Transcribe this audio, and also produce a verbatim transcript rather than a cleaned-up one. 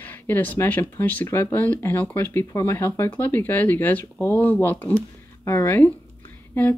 You gotta smash and punch the subscribe button, and of course be part of my Hellfire Club, you guys. You guys are all welcome. Alright? And of